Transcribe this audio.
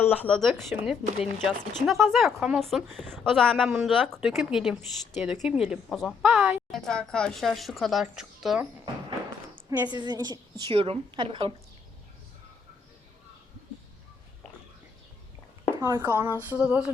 Allahladık. Şimdi bunu deneyeceğiz. İçinde fazla yok ama olsun. O zaman ben bunu da döküp geleyim. Fişt diye dökeyim geleyim. O zaman bye. Evet arkadaşlar, şu kadar çıktı. Ne sizin için içiyorum. Hadi bakalım. Harika, anası da nasıl.